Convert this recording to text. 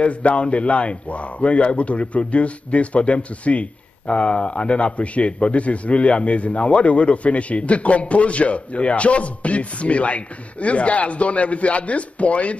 Down the line, when you are able to reproduce this for them to see and then appreciate. But this is really amazing. And what a way to finish it. The composure just beats me. Like, this guy has done everything. At this point,